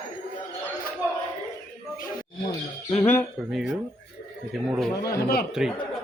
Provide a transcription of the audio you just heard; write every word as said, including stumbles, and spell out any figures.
ఇప్పుడు మీకు ఇది మూడు నెంబర్ త్రీ.